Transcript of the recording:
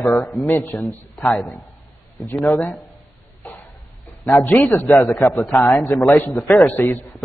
Ever mentions tithing. Did you know that? Now, Jesus does a couple of times in relation to the Pharisees, but